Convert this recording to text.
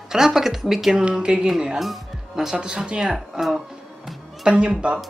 Kenapa kita bikin kayak ginian? Nah, satu-satunya penyebab.